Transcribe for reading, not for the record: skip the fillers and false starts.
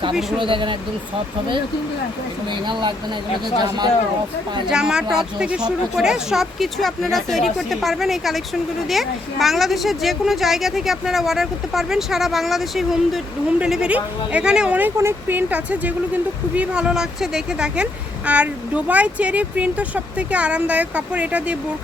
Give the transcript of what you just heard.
কাপড়গুলো দেখেন, একদম সফট হবে। এগুলো এনার লাগবে না, এগুলোকে জামা, টপ, জামা টপ থেকে শুরু করে সব কিছু আপনারা তৈরি করতে পারবেন এই কালেকশনগুলো দিয়ে। বাংলাদেশের যে কোনো জায়গা থেকে আপনারা অর্ডার করতে পারবেন, সারা বাংলাদেশে হোম ডেলিভারি। এখানে অনেক অনেক প্রিন্ট আছে যেগুলো কিন্তু খুবই ভালো লাগছে দেখে দেখেন। আর Dubai cherry print তো সব থেকে আরামদায়ক কাপড়, এটা দিয়ে।